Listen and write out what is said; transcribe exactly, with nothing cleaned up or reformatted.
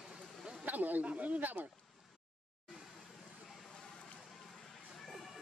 ដាក់មកដាក់មក។